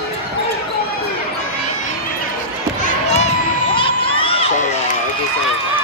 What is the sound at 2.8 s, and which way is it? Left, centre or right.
Basketball bounce, left.